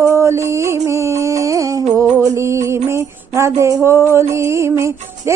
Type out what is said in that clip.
होली में, होली में राधे होली में।